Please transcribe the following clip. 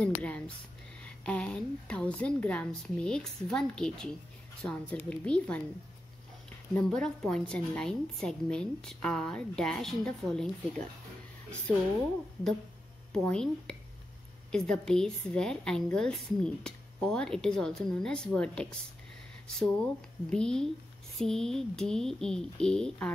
Grams, and 1000 grams makes 1 kg. So answer will be 1. Number of points and line segment are dash in the following figure. So the point is the place where angles meet, or it is also known as vertex. So B, C, D, E, A are